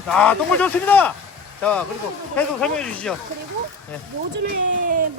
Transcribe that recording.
아, 동물 좋습니다. 자, 그리고 계속 설명해 주시죠. 그리고 네. 요즘에.